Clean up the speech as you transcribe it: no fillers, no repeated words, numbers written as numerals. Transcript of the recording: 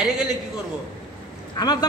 হারিয়ে গেলে কি করব? আমার।